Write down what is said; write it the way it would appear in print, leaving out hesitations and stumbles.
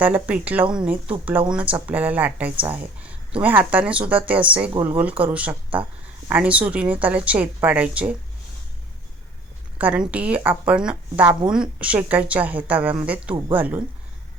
त्याला पीठ लावून नाही, तूप लावूनच आपल्याला लाटायचं आहे. तुम्ही हाताने सुद्धा ते असे गोल गोल करू शकता आणि सुरीने त्याला छेद पाडायचे, कारण ती आपण दाबून शेकायची आहे तव्यामध्ये तूप घालून.